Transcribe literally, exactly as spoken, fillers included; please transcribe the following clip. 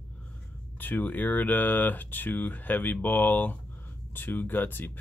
Two Irida, two Heavy Ball, two Gutsy.